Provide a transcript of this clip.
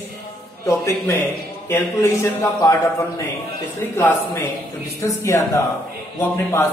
Topic में calculation का part अपन ने पिछली क्लास में जो डिस्कस किया था वो अपने पास।